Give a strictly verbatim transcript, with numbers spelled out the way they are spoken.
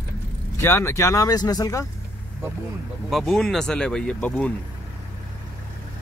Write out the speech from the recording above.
क्या क्या नाम है इस नस्ल का? बबून। बबून नस्ल है भाई ये, बबून।